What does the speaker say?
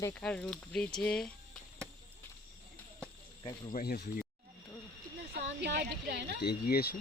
বেকার রুট ব্রিজে। এগিয়ে এসো।